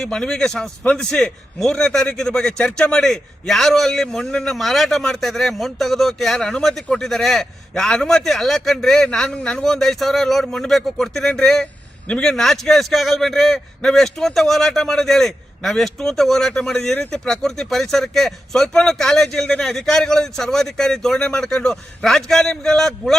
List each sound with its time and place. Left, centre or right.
0.0 s a man's voice: centre
16.7 s speech: left
17.1 s a man's voice: centre